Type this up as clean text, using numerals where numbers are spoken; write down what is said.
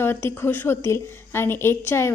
ती खुश होतील आणि एक चाय.